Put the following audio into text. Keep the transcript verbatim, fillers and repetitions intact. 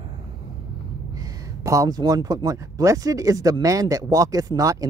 Psalms one point one. Blessed is the man that walketh not in